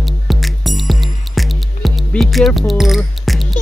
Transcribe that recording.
Be careful.